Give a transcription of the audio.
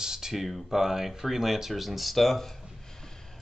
To buy freelancers and stuff.